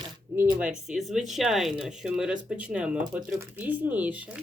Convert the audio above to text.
Міні-версії. Звичайно, що ми розпочнемо його трохи пізніше.